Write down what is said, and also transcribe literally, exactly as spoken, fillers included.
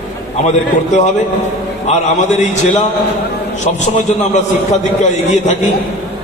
আমাদের করতে হবে। আর আমাদের এই জেলা সবসময়ের জন্য আমরা শিক্ষা দীক্ষা এগিয়ে থাকি।